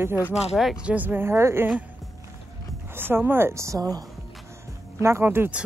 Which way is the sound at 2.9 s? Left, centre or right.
Right.